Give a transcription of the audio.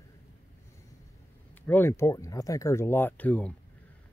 Really important. I think there's a lot to them.